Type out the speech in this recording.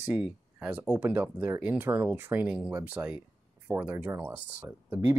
Has opened up their internal training website for their journalists. The